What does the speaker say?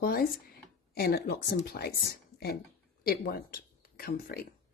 And it locks in place and it won't come free.